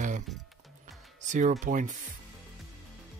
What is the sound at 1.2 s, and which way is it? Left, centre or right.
Speech, right.